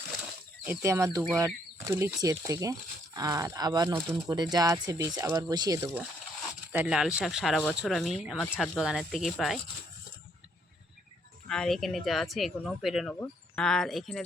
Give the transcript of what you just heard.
এতে আমার দুবার তুলেছি এর থেকে, আর আবার নতুন করে যা আছে বীজ আবার বসিয়ে দেবো। তাই লাল শাক সারা বছর আমি আমার ছাদ বাগানের থেকেই পাই। আর এখানে যা আছে এগুলোও পেরে নেবো। আর এখানে।